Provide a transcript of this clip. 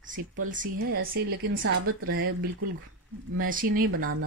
Simple सी है ऐसे, लेकिन साबुत रहे, बिल्कुल मैशी नहीं बनाना।